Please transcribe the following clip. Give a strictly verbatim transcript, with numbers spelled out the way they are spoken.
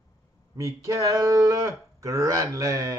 Mikael Granlund.